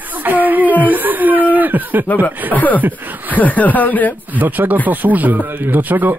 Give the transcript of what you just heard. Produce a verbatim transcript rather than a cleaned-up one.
Dobra. Realnie. Do czego to służy? Do czego,